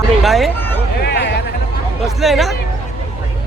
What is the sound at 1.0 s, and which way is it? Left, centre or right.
Music, left.